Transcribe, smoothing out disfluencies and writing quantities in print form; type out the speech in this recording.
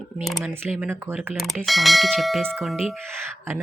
మీ మనసులో ఏమైనా కోరికలు ఉంటే స్వామికి చెప్పేసుకోండి.